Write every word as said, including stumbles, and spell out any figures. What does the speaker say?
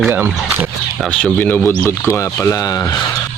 Tapos yung binubudbud ko nga pala.